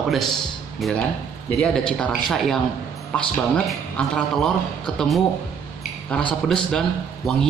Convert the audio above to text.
Pedes gitu kan. Jadi ada cita rasa yang pas banget antara telur ketemu rasa pedes dan wangi.